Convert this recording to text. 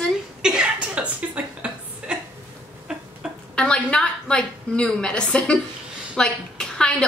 Yeah, it does taste like medicine. And like not like new medicine, like kind of.